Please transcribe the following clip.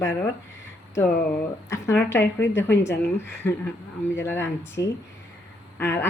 বারর। তো আপনারা ট্রাই করি দেখইন জানো, আমি যেলা রাঁধছি। আর।